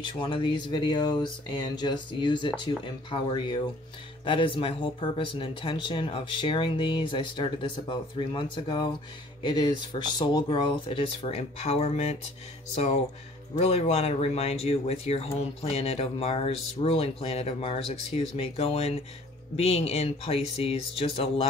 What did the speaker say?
Each one of these videos and just use it to empower you. That is my whole purpose and intention of sharing these. I started this about 3 months ago. It is for soul growth. It is for empowerment. So really want to remind you, with your home planet of Mars, ruling planet of Mars, excuse me, being in Pisces just allows